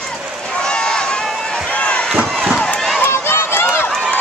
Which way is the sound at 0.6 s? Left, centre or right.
Centre.